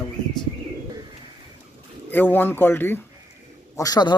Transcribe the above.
দিচ্ছি। A1 quality, অসাধারণ।